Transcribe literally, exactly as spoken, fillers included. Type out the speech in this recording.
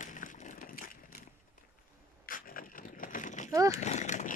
Oh.